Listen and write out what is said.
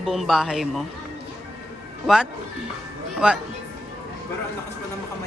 Buong bahay mo. What? What? Pero ang lakas pa naman.